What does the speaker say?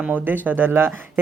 ನಮ್ಮ ಉದ್ದೇಶ ಅದಲ್ಲ.